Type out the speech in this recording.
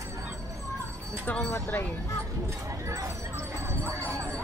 Gusto ko matry eh.